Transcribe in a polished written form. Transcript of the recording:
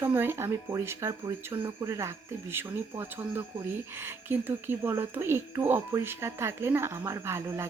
সময় আমি পরিষ্কার পরিচ্ছন্ন করে রাখতে ভীষণই পছন্দ করি, কিন্তু কি বলতো, একটু অপরিষ্কার থাকলে না আমার ভালো লাগে।